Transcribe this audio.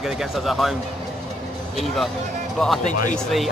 Good against us at home either. But I think Eastleigh.